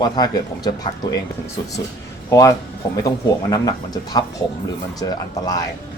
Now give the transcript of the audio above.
ว่าถ้าเกิดผมจะผลักตัวเองไปถึงสุดๆ เพราะว่าผมไม่ต้องห่วงว่าน้ำหนักมันจะทับผมหรือมันจะอันตราย